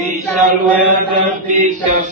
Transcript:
Bi ca luɛɛr bi ca.